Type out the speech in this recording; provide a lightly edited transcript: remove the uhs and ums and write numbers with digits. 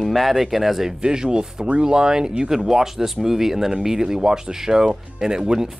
Thematic and as a visual through line, you could watch this movie and then immediately watch the show and it wouldn't